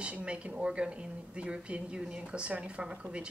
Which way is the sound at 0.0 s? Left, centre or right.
Right.